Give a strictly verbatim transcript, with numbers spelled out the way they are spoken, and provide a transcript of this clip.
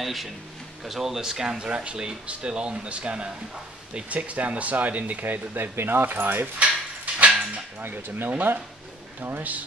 Because all the scans are actually still on the scanner. The ticks down the side indicate that they've been archived. Um, if I go to Milner, Doris.